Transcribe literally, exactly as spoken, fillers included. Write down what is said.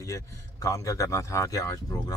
लिए काम क्या करना था कि आज प्रोग्राम।